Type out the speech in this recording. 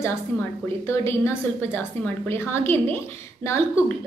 ಜಾಸ್ತಿ ಮಾಡ್ಕೊಳ್ಳಿ, third day ಇನ್ನೂ ಸ್ವಲ್ಪ ಜಾಸ್ತಿ ಮಾಡ್ಕೊಳ್ಳಿ. ಹಾಗೆಯೇ 4.